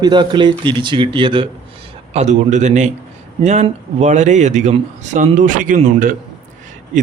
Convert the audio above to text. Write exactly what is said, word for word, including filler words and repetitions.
പിതാക്കളെ തിരിച്ചു കിട്ടിയത്. അതുകൊണ്ട് തന്നെ ഞാൻ വളരെയധികം സന്തോഷിക്കുന്നുണ്ട്.